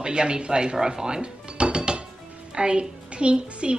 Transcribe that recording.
A yummy flavour, I find. A teensy